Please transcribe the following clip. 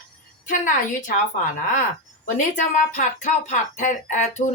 ท่านนายุ炒飯啊！วันนี้จะมาผัดข้าวผัดแททู。